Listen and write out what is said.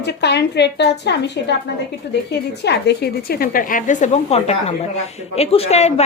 যে কারেন্ট রেটটা আছে আমি সেটা আপনাদেরকে একটু দেখিয়ে দিচ্ছি, আর দেখিয়ে দিচ্ছি এখানকার অ্যাড্রেস এবং contact number. 21 carat.